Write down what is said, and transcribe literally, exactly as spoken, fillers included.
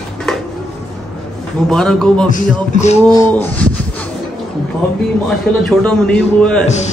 मुबारक हो भाभी आपको। भाभी माशाल्लाह छोटा मुनीब हुआ है।